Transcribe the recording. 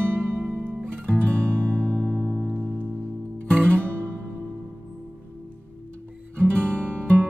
(no speech)